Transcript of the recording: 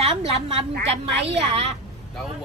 85 âm trăm mấy à. Đâu.